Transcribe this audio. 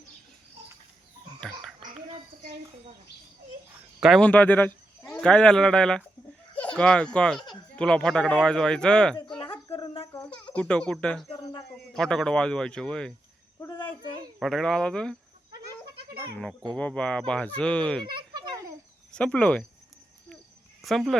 काय म्हणतो आदिराज, काय झालं रडायला? काय काय तुला फटाकडं वाजवायचं? तुला हात करून दाखव. कुठं कुठं? हात करून दाखव कुठं. फटाकडं वाजवायचं वय? कुठं जायचंय? फटाकडं वाजवायचं नको बाबा, भाजल. संपलं वय, संपलं.